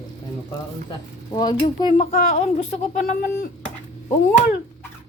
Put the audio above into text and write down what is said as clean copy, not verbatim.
Ay, makaon ta. Wag yun ko'y makaon. Gusto ko pa naman ungol.